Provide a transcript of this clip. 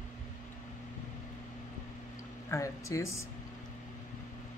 Air cheese.